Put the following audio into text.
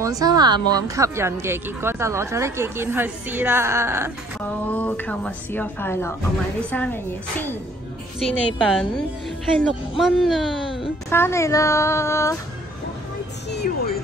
本身話冇咁吸引嘅，結果就攞咗呢幾件去試啦。好，購物使我快樂，我買呢三樣嘢先。戰利品係6蚊啊！翻嚟啦！黐喎。